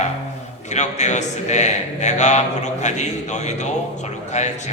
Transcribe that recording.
기록되었으되 내가 거룩하니 너희도 거룩할지어다.